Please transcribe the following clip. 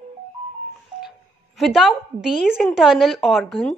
Without these internal organs,